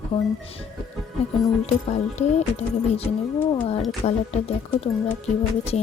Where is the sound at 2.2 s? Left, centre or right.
Left.